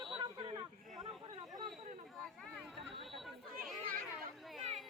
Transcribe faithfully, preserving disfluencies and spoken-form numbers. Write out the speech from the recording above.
প্রণাম করে নাও, প্রণাম করে নাও, প্রণাম করে নাও।